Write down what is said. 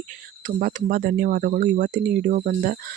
ತುಂಬ ತುಂಬ ಧನ್ಯವಾದಗಳು. ಇವತ್ತಿನ ವಿಡಿಯೋ ಬಂದ.